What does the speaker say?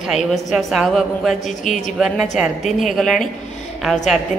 ଖାଇ ବସିଛୁ। ଆଉ ସାହୁ ବାବୁଙ୍କୁ ଆଜି ଯିବାର ନା 4 ଦିନ ହେଇଗଲାଣି, ଆଉ 4 ଦିନ।